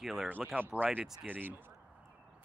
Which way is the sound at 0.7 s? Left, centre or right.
Right.